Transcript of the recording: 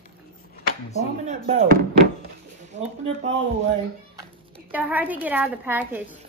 Open up both. Open up all the way. They're hard to get out of the package.